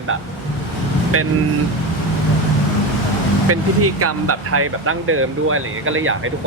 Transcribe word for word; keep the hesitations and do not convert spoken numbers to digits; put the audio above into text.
แบบ เป็น เป็นพิธีกรรมแบบไทยแบบดั้งเดิมด้วยอะไรเงี้ยก็เลยอยากให้ทุกคน